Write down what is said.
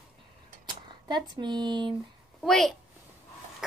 That's mean. Wait.